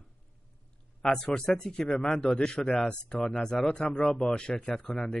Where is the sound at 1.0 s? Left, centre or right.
Centre.